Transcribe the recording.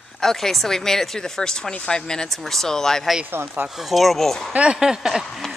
Okay, so we've made it through the first 25 minutes and we're still alive. How you feeling, Fokker? Horrible.